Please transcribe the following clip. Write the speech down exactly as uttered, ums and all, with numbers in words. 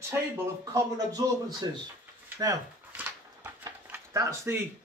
Table of common absorbances. Now, that's the